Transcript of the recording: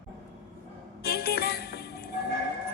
ఏంటిలా?